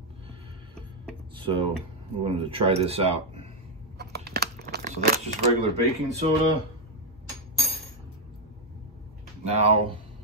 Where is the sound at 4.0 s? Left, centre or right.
Right.